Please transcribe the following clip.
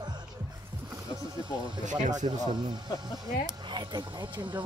Zase si pohořel. Počkej, já si jdu sednout. Je? Ne, teď ne, čem.